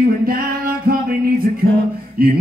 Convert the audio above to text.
You and I like coffee needs a cup. You.